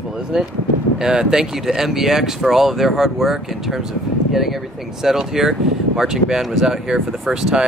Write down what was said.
Isn't it? Thank you to MBX for all of their hard work in terms of getting everything settled here. Marching band was out here for the first time.